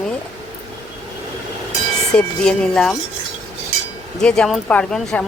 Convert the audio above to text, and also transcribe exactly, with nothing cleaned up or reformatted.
Shape দিয়ে নিলাম, যে যেমন পারবেন সেমন।